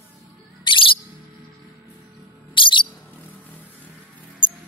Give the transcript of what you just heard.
(no speech)